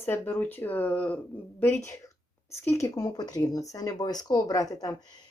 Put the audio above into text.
Це беріть скільки кому потрібно. Це не обов'язково брати там.